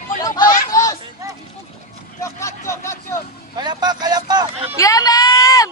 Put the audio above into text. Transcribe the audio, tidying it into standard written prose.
Kaya pa, kaya pa. Yeah, ma'am!